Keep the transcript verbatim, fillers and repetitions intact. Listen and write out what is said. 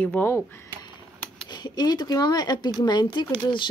Уоу! И тук имаме пигменти, които ще